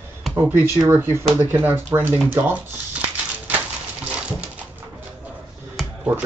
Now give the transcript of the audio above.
O-Pee-Chee rookie for the Canucks, Brendan Gaunce. Portrait.